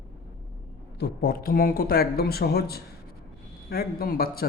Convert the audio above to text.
তো প্রথম অঙ্ক তো একদম সহজ, একদম বাচ্চা।